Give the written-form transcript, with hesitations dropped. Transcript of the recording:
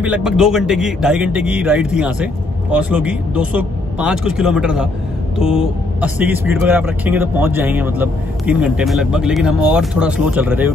अभी लगभग 2 घंटे की, 2.5 घंटे की राइड थी यहाँ से ओस्लो की, 205 कुछ किलोमीटर था। तो 80 की स्पीड पर अगर आप रखेंगे तो पहुंच जाएंगे मतलब 3 घंटे में लगभग। लेकिन हम और थोड़ा स्लो चल रहे थे।